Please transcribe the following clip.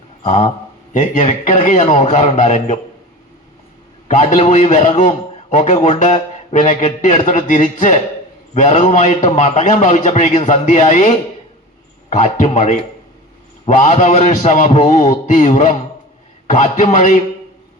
ഇടയ്ക്കിടയ്ക്ക് ഞാൻ ഓർക്കാറുണ്ട് ആ രംഗം. കാട്ടിൽ പോയി വിറകും ഒക്കെ കൊണ്ട് പിന്നെ കെട്ടിയെടുത്തിട്ട് തിരിച്ച് വിറകുമായിട്ട് മടങ്ങാൻ ഭാവിച്ചപ്പോഴേക്കും സന്ധ്യയായി, കാറ്റും മഴയും. വാതവർഷമഭൂത്തീവ്രം, കാറ്റും മഴയും.